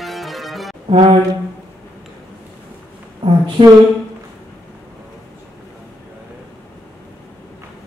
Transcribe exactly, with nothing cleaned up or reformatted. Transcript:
And action.